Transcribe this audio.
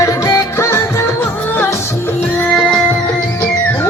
দেখা দাও আসিয়া।